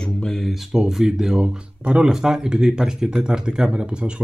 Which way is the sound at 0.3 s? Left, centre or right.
Centre.